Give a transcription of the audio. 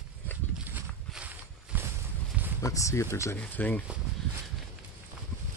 Let's see if there's anything.